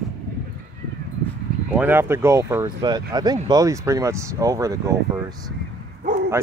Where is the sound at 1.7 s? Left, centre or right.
Centre.